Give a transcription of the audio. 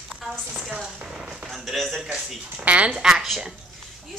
Allison Skella. Andres del Castillo. And action. You